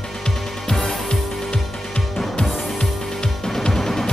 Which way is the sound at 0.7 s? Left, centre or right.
Centre.